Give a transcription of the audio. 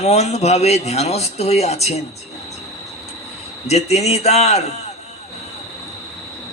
এমনভাবে ধ্যানস্থ হয়ে আছেন যে তিনি তার।